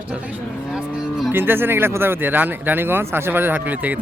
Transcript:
কিনতেছেন এগুলা কোথায় কোথায়? রানীগঞ্জ আশেপাশের হাটগুলি থেকে।